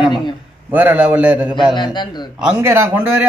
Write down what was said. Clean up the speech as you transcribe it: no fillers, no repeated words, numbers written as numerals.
வேற லெவலில் இருக்கு பாருங்க. அங்கே நான் கொண்டு வர.